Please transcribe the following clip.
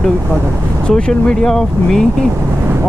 Social media of me.